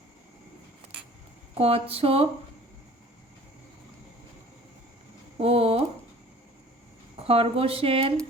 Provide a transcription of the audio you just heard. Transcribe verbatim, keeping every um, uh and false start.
কচ্ছপ ও খরগোশের।